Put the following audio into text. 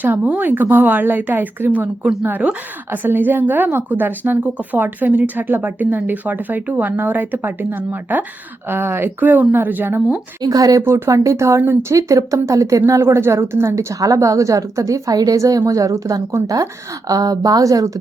ఇంకా మా వాళ్ళు అయితే ఐస్ క్రీమ్ కొనుక్కుంటున్నారు. అసలు నిజంగా మాకు దర్శనానికి ఒక 45 మినిట్స్ అట్లా పట్టిందండి. 45 to 1 hour అయితే పట్టిందనమాట. ఎక్కువే ఉన్నారు జనము. ఇంకా రేపు 23rd నుంచి తిరుపతమ్మ తల్లి తిరునాళ్ళు కూడా జరుగుతుందండి. చాలా బాగా జరుగుతుంది. 5 days ఏమో జరుగుతుంది అనుకుంటా. బాగా జరుగుతుంది.